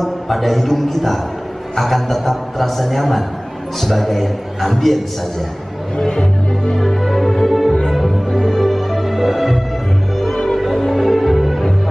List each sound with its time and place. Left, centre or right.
0.0 s a man's voice: centre
5.9 s speech: left
6.8 s music: centre
10.1 s music: centre
10.6 s music: centre